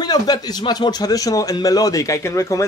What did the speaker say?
Queen of Death is much more traditional and melodic. I can recommend